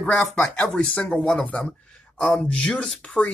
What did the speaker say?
Autographed by every single one of them. Judas Priest.